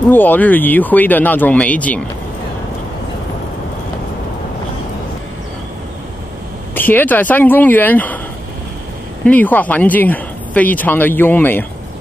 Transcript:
落日余晖的那种美景。铁仔山公园绿化环境非常的优美。